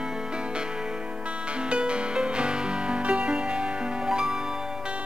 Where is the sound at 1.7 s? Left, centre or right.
Right.